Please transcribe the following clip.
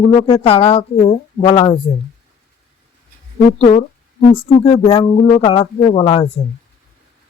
গুলোকে তাড়াতে বলা হয়েছে? উত্তর, তুষ্টুকে ব্যাঙগুলো তাড়াতে বলা হয়েছে।